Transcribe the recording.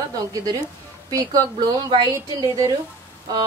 നോക്കി, ഇതൊരു പീകോക്ക് ബ്ലൂവും വൈറ്റിന്റെ ഇതൊരു.